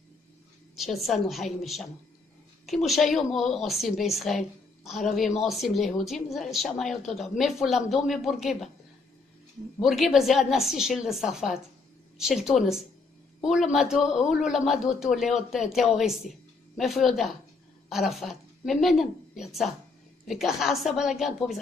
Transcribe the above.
שיצאנו חיים משם. כמו שהיום עושים בישראל, ערבים עושים ליהודים, זה שם היה אותו דבר. מאיפה למדו? מבורגיבה. בורגיבה זה הנשיא של צרפת, של תונס. הוא לא למד אותו להיות טרוריסטי. מאיפה יודע? ערפאת. ממנו יצא. וככה עשה בלגן פה.